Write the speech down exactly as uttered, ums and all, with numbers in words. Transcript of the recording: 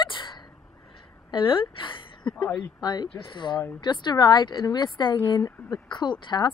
Hello. Hi. Hi. Just arrived. Just arrived, and we're staying in the courthouse.